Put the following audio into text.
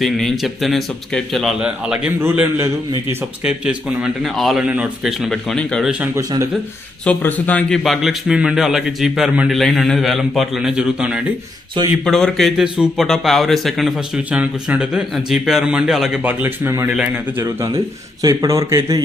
నేను చెప్తేనే సబ్స్క్రైబ్ చేయాలి, అలాగేం రూల్ ఏం లేదు. మీకు ఈ సబ్స్క్రైబ్ చేసుకున్న వెంటనే ఆల్ అనే నోటిఫికేషన్ పెట్టుకొని ఇంకా విషయానికి వచ్చినట్టయితే, సో ప్రస్తుతానికి భాగ్యలక్ష్మి మండి అలాగే జీపీఆర్ మండి లైన్ అనేది వేలంపాట్లోనే జరుగుతుందండి. సో ఇప్పటివరకు అయితే super top average second first విషయానికి వచ్చినట్టయితే జీపీఆర్ మండి అలాగే భాగ్యలక్ష్మి మండి లైన్ అయితే జరుగుతుంది. సో ఇప్పటివరకు అయితే